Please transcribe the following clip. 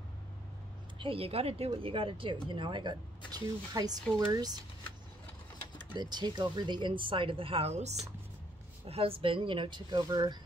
Hey, you got to do what you got to do. You know, I got two high schoolers that take over the inside of the house. The husband, you know, took over.